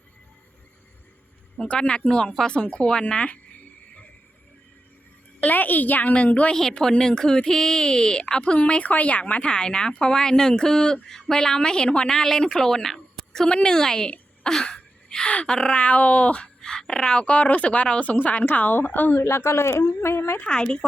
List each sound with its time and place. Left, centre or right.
1.6 s speech: left
5.4 s a woman's voice: left
6.5 s speech: centre
14.1 s a sound: centre
15.3 s speech: left
16.6 s a sound: centre
17.1 s speech: left
19.1 s speech: left
20.4 s speech: centre